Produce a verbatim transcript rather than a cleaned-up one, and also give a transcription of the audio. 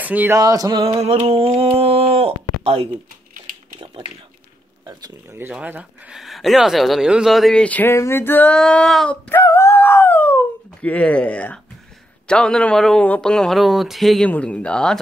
습니다. 저는 바로 아 이거 이거 빠지냐? 아, 좀 연기 좀 하자. 안녕하세요. 저는 윤서대비 최입니다. 예. 자, 오늘은 바로 먹방은 바로 대게물입니다.